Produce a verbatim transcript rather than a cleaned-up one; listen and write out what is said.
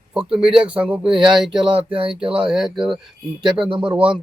फक्त मिडियाक सांगप हें हांवें केलां, तें हांवें केलां, हें कर, केपें नंबर वन.